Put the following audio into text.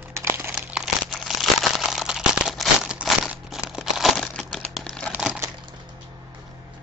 (no speech)